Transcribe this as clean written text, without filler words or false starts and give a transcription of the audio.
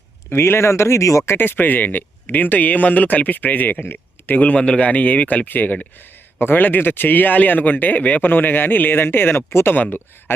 వీలైనంతవరకు ఇది ఒక్కటే స్ప్రే చేయండి. దీంతో ఏ మందులు కలిపి స్ప్రే చేయకండి. తెగులు మందులు కానీ ఏవి కలిపి చేయకండి. ఒకవేళ దీంతో చెయ్యాలి అనుకుంటే వేప నూనె కానీ లేదంటే ఏదైనా పూత మందు.